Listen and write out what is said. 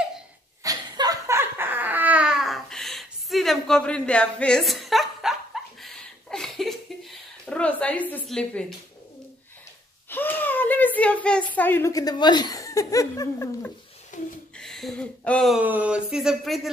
See them covering their face. Rose, are you still sleeping? Let me see your face. How you look in the morning. Oh, she's a pretty.